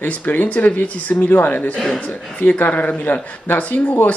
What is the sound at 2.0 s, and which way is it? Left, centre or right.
Speech, left.